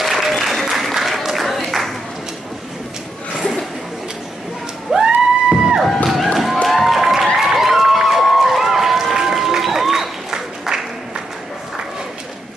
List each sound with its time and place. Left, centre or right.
0.0 s applause: centre
4.9 s music: centre
6.0 s thump: centre
6.7 s a sound: centre
7.3 s run: centre